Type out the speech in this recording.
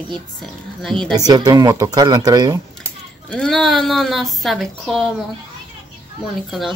Es cierto, un motocar le han traído. No, no, no sabe cómo. Mónico no.